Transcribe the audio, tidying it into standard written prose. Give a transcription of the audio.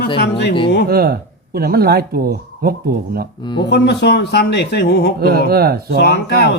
ซ้ำใส่หู เออ พุ่นน่ะมันหลายตัว หกตัวพุ่นเนาะ โอ้ คนมาซ้ำเลขใส่หูหกตัว เออ เออ 2 9